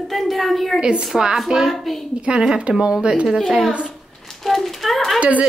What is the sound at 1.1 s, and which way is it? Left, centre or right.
Speech, centre.